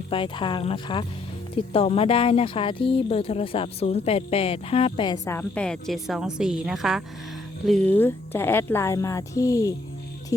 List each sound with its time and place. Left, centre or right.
0.1 s a woman's voice: left